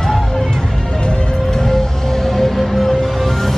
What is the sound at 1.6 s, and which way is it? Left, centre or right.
Music, centre.